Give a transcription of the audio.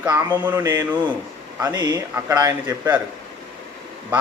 కామమును నేను అని అక్కడ ఆయన చెప్పారు.